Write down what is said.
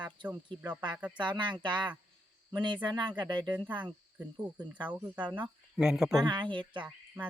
รับชมคลิปเราปลากับสาวนางจ้า มื้อนี้สาวนางก็ได้เดินทางขึ้นภูขึ้นเขาคือเก่าเนาะ แม่นครับผม มาหาเห็ดจ้ะมา